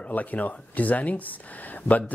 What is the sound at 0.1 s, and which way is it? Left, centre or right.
Speech, left.